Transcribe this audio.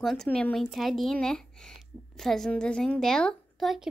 Enquanto minha mãe tá ali, né, fazendo o desenho dela, tô aqui.